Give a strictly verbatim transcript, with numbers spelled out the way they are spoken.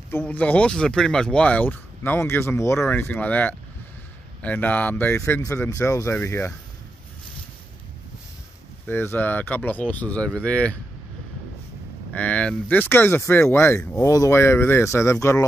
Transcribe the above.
The, the horses are pretty much wild. No one gives them water or anything like that. And um, they fend for themselves over here. There's a couple of horses over there. And this goes a fair way, all the way over there. So they've got a lot.